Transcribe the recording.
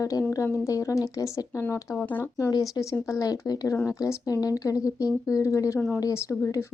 10 gram ಇಂದ ಇರೋ necklace set ನ ನೋಡ್ತಾ ಹೋಗೋಣ. ನೋಡಿ, ಎಷ್ಟು simple, light weight ಇರೋ ನೆಕ್ಲೆಸ್. ಪೆಂಡೆಂಟ್ ಕೆಳಗೆ ಪಿಂಕ್ ಬೀಡ್ಗಳಿರೋ ನೋಡಿ, ಎಷ್ಟು ಬ್ಯೂಟಿಫುಲ್.